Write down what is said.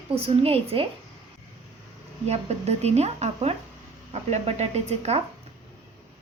पुसून घ्यायचे. या पद्धतीने आपण आपल्या बटाट्याचे काप.